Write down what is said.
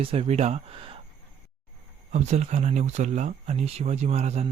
विडा अफजल खानाने उचलला आणि शिवाजी महाराजांना.